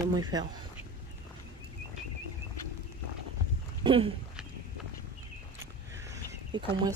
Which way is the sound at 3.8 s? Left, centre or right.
Centre.